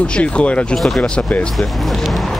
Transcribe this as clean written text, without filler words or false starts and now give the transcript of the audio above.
Sul circo era giusto che la sapeste.